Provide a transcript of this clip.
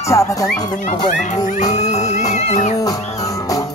잡아당기는 거 왜니?